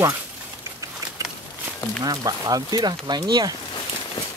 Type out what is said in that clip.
វ៉ាណាបាក់ឡើងទៀតកន្លែងនេះ។